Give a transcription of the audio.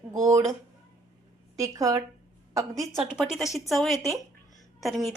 गोड, तिखट, अगदी चटपटीत अशी चव येते. तर मी